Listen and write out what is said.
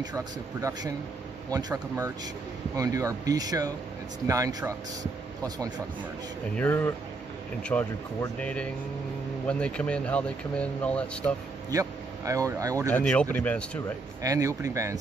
Trucks of production, one truck of merch. When we do our B show, it's 9 trucks plus 1 truck of merch. And you're in charge of coordinating when they come in, how they come in, and all that stuff? Yep. I order And the opening bands too, right? And the opening bands.